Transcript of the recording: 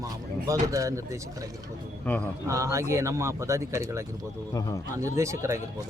ವಿಭಾಗದ ನಿರ್ದೇಶಕರಾಗಿರ್ಬೋದು, ಹಾಗೆ ನಮ್ಮ ಪದಾಧಿಕಾರಿಗಳಾಗಿರ್ಬೋದು, ನಿರ್ದೇಶಕರಾಗಿರ್ಬೋದು.